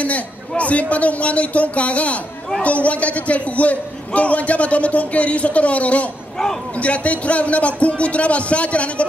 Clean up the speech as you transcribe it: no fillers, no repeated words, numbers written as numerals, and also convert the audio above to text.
Simba no mwana itonkaga togwanja checherigwe togwanja batomo tonkeriso torororo. Njira teitura n'abakungu turabasacha.